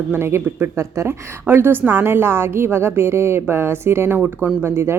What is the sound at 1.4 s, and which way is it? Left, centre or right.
A woman's voice, right.